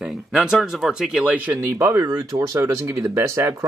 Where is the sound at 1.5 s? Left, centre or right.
Right.